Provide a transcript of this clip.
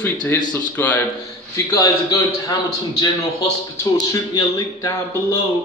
Free to hit subscribe. If you guys are going to Hamilton General Hospital, shoot me a link down below.